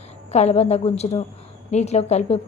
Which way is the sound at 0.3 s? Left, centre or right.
Left.